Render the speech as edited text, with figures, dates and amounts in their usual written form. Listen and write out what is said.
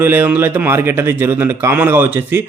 3,500 అయితే మార్కెట్ అయితే జరుగుతుంది కామన్గా వచ్చేసి.